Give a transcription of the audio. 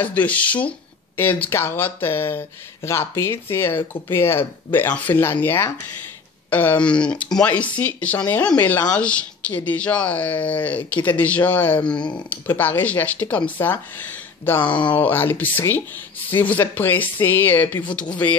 De choux et du carotte râpée, tu sais, coupée ben, en fine lanière. Moi ici, j'en ai un mélange qui était déjà préparé. Je l'ai acheté comme ça à l'épicerie. Si vous êtes pressé, puis vous trouvez